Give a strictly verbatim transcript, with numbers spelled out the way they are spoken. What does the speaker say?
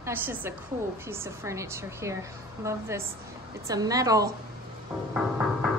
That's just a cool piece of furniture here. Love this. It's a metal.